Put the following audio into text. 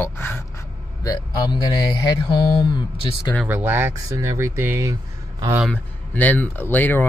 I'm gonna head home, just gonna relax and everything. And then later on.